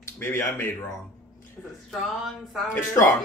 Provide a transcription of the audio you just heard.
Maybe I made wrong. Is it strong, sour? It's strong.